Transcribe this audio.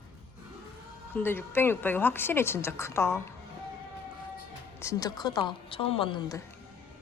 근데 600, 600이 확실히 진짜 크다. 진짜 크다. 처음 봤는데.